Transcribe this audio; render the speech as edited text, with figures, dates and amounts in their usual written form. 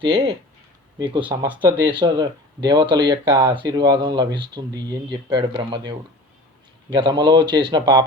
మీకు సమస్త దేశ దేవతల యొక్క ఆశీర్వాదం లభిస్తుంది అని చెప్పాడు బ్రహ్మదేవుడు. గతములో చేసిన పాప.